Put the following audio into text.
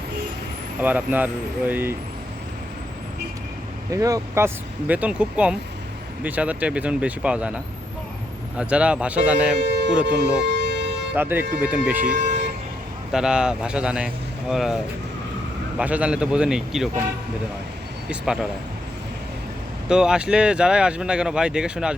আবার আপনার ওই এইসব কাজ বেতন খুব কম, 20,000 টাকা বেতন বেশি পাওয়া যায় না। আর যারা ভাষা জানে পুরাতন লোক তাদের একটু বেতন বেশি, তারা ভাষা জানে, ওরা ভাষা জানলে তো বোঝেনি কীরকম বেতন হয়, স্পাট ওরা। তো আসলে যারাই আসবেন না কেন ভাই, দেখে শুনে আসবেন।